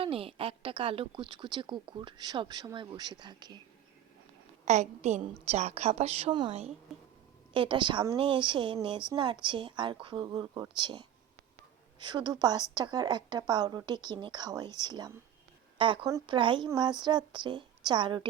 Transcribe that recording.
এখানে একটা কালো কুচকুচে কুকুর সব সময় বসে থাকে। একদিন চা খাবার সময় এটা সামনে এসে নেজ নাড়ছে আর ঘুরঘুর করছে। শুধু 5 টাকার একটা পাউরুটি কিনে খাওয়াইছিলাম। এখন প্রায় মাঝরাত্রে চা রুটি।